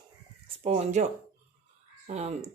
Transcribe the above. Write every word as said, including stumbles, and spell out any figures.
സ്പോഞ്ചോ.